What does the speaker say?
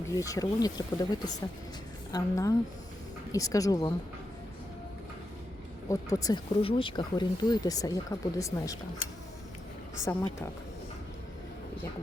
Є червоні, треба подивитися на. І скажу вам, от по цих кружочках орієнтуєтеся, яка буде знижка. Саме так. Як